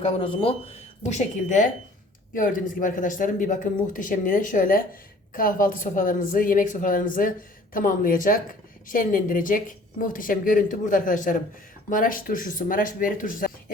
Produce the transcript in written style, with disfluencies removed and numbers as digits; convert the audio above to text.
Kavanozumu bu şekilde gördüğünüz gibi arkadaşlarım, bir bakın muhteşemliğine şöyle kahvaltı sofralarınızı, yemek sofralarınızı tamamlayacak, şenlendirecek muhteşem görüntü burada arkadaşlarım. Maraş turşusu, Maraş biberi turşusu.